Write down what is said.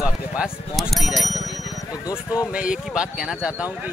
आपके पास पहुंचती रहे। तो दोस्तों मैं एक ही बात कहना चाहता हूं कि।